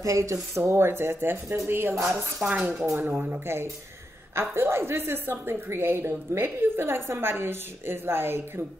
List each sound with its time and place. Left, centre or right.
0.0 s a woman's voice: right
2.4 s speech: right
4.4 s a woman's voice: right